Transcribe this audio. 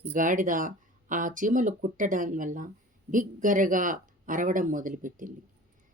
గాడిద ఆ చీమలు కుట్టడం వల్ల బిగ్గరగా అరవడం మొదలుపెట్టింది.